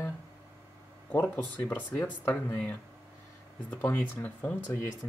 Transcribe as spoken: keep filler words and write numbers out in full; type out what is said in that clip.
Корпус и браслет стальные. Из дополнительных функций есть.